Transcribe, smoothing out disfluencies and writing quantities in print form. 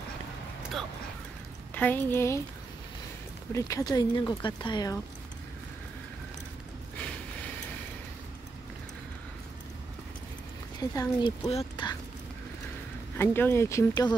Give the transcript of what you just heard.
또 다행히 불이 켜져 있는 것 같아요. 세상이 뿌옇다. 안경에 김 껴서.